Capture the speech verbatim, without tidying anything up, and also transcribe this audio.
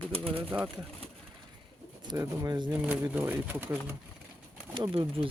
Буде виглядати. Це, я думаю, знімлю відео і покажу. Добре, друзі.